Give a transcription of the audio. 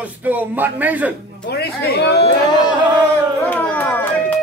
To Matt Mason. Where is he?